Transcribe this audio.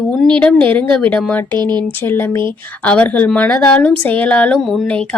உன்னிடம் நெருங்க விடமாட்டேன் என் செல்லமே. அவர்கள் மனதாலும் செயலாலும் உன்னை